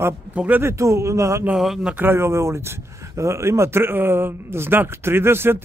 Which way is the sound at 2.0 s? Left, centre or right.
Right.